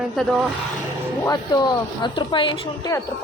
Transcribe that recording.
ಎಂಥದ್ದು 30, 10 ರೂಪಾಯಿ ಶುಂಠಿ, 10 ರೂಪಾಯಿ.